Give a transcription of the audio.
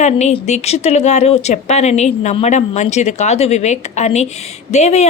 దీక్షితులు గారు చెప్పారని నమ్మడం మంచిది కాదు వివేక్ అని దేవయ్య.